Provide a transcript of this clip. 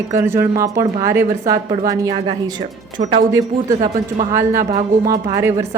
કરજણમાં પણ ભારે વરસાદ પડવાની આગાહી છે. છોટાઉદેપુર તથા પંચમહાલના ભાગોમાં ભારે વરસાદ.